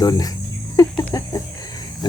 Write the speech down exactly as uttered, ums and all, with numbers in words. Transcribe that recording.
Doon.